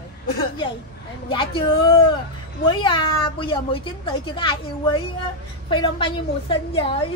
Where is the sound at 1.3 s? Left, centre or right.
Centre.